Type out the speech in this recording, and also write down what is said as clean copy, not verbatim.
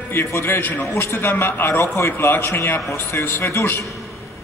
Je podređeno uštedama, a rokovi plaćanja postaju sve duži.